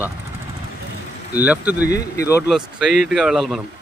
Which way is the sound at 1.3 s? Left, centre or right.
Centre.